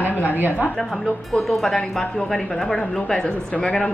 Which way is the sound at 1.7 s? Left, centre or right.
Centre.